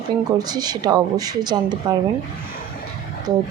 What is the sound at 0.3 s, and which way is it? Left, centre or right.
Speech, centre.